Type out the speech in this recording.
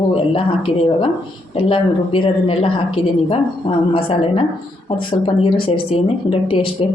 ಎಲ್ಲ ಹಾಕಿದೆ. ಇವಾಗ ಎಲ್ಲ ರುಬ್ಬಿರೋದನ್ನೆಲ್ಲ ಹಾಕಿದ್ದೀನಿ. ಈಗ ಮಸಾಲೆನ ಅದಕ್ಕೆ ಸ್ವಲ್ಪ ನೀರು ಸೇರಿಸ್ತೀನಿ, ಗಟ್ಟಿ ಎಷ್ಟು ಬೇಕು.